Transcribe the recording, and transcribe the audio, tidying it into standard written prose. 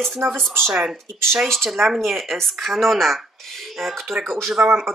Jest nowy sprzęt i przejście dla mnie z Canona, którego używałam od